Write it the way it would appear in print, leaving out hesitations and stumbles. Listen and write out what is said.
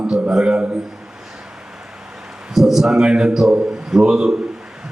మెలగాలని, సత్సాంగత్యంతో రోజు.